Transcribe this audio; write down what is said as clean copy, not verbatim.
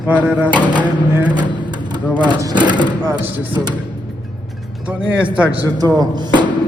Parę razy dziennie. Zobaczcie, patrzcie sobie. To nie jest tak, że to.